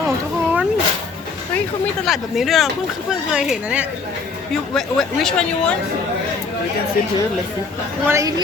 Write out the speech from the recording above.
ทุกคน เฮ้ยเขามีตลาดแบบนี้ด้วยเหรอเพิ่งเคยเห็นนะเนี่ย Which one you want? You can sit here, let's sit. You wanna eat?